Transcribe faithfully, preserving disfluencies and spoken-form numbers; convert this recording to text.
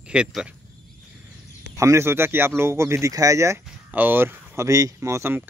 खेत पर। हमने सोचा कि आप लोगों को भी दिखाया जाए। और अभी मौसम।